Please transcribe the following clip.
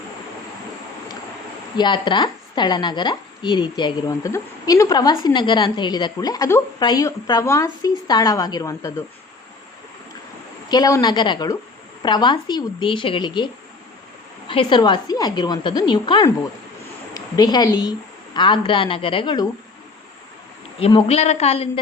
ಯಾತ್ರಾ ಸ್ಥಳ ನಗರ ಈ ರೀತಿಯಾಗಿರುವಂಥದ್ದು. ಇನ್ನು ಪ್ರವಾಸಿ ನಗರ ಅಂತ ಹೇಳಿದ ಕೂಡಲೇ ಅದು ಪ್ರವಾಸಿ ಸ್ಥಳವಾಗಿರುವಂಥದ್ದು. ಕೆಲವು ನಗರಗಳು ಪ್ರವಾಸಿ ಉದ್ದೇಶಗಳಿಗೆ ಹೆಸರುವಾಸಿ ಆಗಿರುವಂಥದ್ದು ನೀವು ಕಾಣ್ಬೋದು. ದೆಹಲಿ, ಆಗ್ರಾ ನಗರಗಳು ಈ ಮೊಘಲರ ಕಾಲದಿಂದ.